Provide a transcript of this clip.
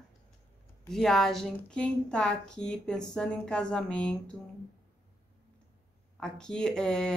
Viagem, quem tá aqui pensando em casamento, aqui é.